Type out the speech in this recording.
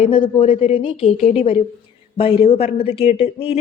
പറയുന്നത് പോലെ തന്നെ നീ കേൾക്കേണ്ടി വരും. ഭൈരവ് പറഞ്ഞത് കേട്ട് നീലിമ.